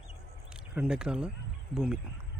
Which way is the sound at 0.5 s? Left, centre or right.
Centre.